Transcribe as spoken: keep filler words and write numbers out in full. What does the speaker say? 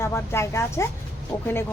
আবার জায়গা আছে, ওখানে।